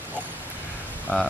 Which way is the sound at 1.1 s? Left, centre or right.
Left.